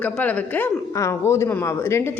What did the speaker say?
Cup அளவுக்கு கோதுமை மாவு ரெண்டு.